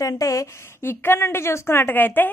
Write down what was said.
అంటే ఇక్కడ నుండి చూసుకున్నట్టుగైతే.